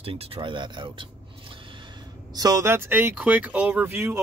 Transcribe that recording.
To try that out. So that's a quick overview.